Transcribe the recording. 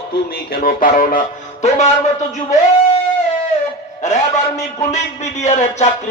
তুমি কেন পারো না? তোমার মতো যুবক RAB, army, police, বিডিআরের চাকরি।